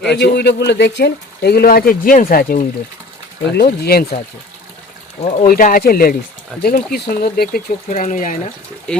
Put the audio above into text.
এই যে উইডোগুলো দেখছেন, এগুলো আছে জেন্টস আছে উইডো, এগুলো জেন্টস আছে, ওইটা আছে লেডিস। দেখুন কি সুন্দর দেখতে, চোখ ফেরানো যায় না। এই।